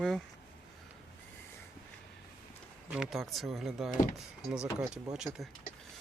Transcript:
Ну так це виглядає от на закаті, бачите?